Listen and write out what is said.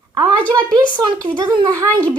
Ama acaba bir sonraki videoda hangi